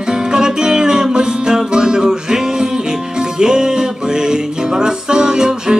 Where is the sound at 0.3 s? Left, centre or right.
Centre.